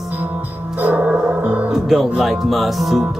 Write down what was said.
You don't like my soup.